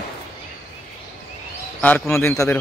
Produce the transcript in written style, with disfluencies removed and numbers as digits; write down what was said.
আর কোনোদিন তাদের।